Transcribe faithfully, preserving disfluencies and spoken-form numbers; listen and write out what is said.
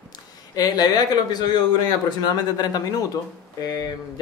Eh, la idea es que los episodios duren aproximadamente treinta minutos. Eh,